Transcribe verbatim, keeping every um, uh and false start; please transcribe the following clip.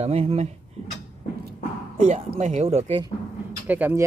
Mới mới mới hiểu được cái cái cảm giác.